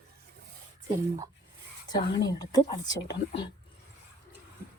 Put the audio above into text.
சரிங்களா? சாணி எடுத்து வலிச்சு விடணும்.